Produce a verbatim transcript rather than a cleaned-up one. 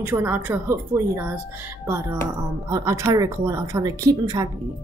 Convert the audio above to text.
Intro and outro, hopefully he does. But uh, um, I'll, I'll try to record. I'll try to keep in track.